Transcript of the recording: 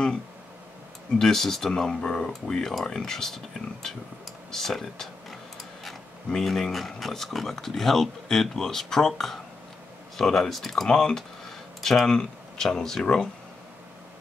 This is the number we are interested in to set it. Meaning, let's go back to the help, it was proc, so that is the command, chan channel 0.